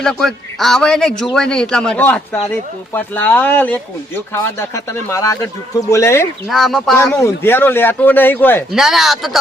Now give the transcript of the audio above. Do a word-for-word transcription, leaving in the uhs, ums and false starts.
એટલે કોઈ આવે નહીં, જોવે નહીં એટલા માટે. ઓહ તારી પોપટલાલ, એક ઊંધિયું ખાવા દખા તમે મારા આગળ જુઠ્ઠું બોલે એમ? ના, આમાં પા ઊંધિયાનો લેટો નહીં કોઈ. ના ના, આ તો.